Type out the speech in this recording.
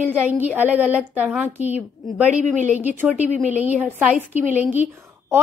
मिल जाएंगी, अलग अलग तरह की, बड़ी भी मिलेंगी, छोटी भी मिलेंगी, हर साइज की मिलेंगी। और।